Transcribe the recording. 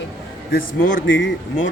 This morning.